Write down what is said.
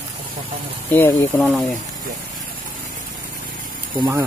Iya, iya kunono ya. Kumaha?